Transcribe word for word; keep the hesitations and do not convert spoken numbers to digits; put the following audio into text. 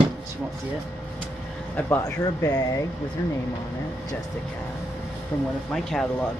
She won't see it. I bought her a bag with her name on it, Jessica, from one of my catalog.